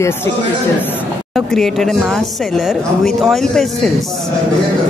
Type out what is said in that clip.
Enthusiastic teachers have created a mass seller with oil pastels.